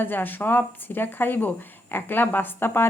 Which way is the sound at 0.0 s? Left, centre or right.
Left.